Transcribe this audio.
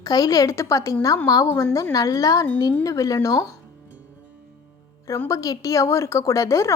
கையில் எடுத்து பார்த்திங்கன்னா மாவு வந்து நல்லா நின்று விழணும். ரொம்ப கெட்டியாகவும் இருக்கக்கூடாது.